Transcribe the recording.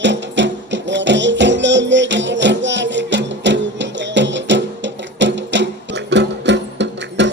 (no speech)